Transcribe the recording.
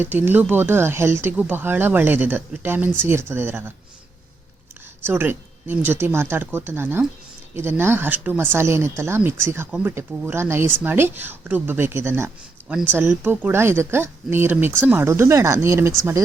ತಿನ್ಲೂಬೋದು, ಹೆಲ್ತಿಗೂ ಬಹಳ ಒಳ್ಳೇದಿದು. Vitamin C ಇರ್ತದೆ ಇದ್ರಾಗ. ಸೊ ನೋಡ್ರಿ, ನಿಮ್ಮ ಜೊತೆ ಮಾತಾಡ್ಕೋತ ನಾನು ಇದನ್ನು ಅಷ್ಟು ಮಸಾಲೆ ಏನಿತ್ತಲ್ಲ ಮಿಕ್ಸಿಗೆ ಹಾಕೊಂಡ್ಬಿಟ್ಟೆ. ಪೂರಾ ನೈಸ್ ಮಾಡಿ ರುಬ್ಬಬೇಕು ಇದನ್ನು. ಒಂದು ಸ್ವಲ್ಪ ಕೂಡ ಇದಕ್ಕೆ ನೀರು ಮಿಕ್ಸ್ ಮಾಡೋದು ಬೇಡ. ನೀರು ಮಿಕ್ಸ್ ಮಾಡಿದ್ರೆ.